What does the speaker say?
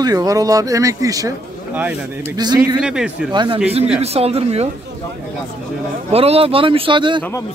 Varol abi emekli işi. Aynen emekli. Keyfine Bizim gibi, besliyoruz. Aynen bizim gibi saldırmıyor. Varol abi bana müsaade. Tamam.